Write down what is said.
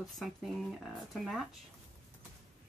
With something to match.